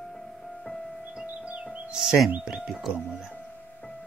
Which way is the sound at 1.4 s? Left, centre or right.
Right.